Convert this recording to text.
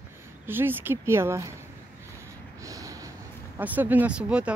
Жизнь кипела. Особенно суббота.